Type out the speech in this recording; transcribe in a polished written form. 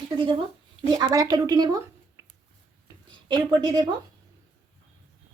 একটু দিয়ে দেবো, দিয়ে আবার একটা রুটি নেব, এর উপর দিয়ে দেবো।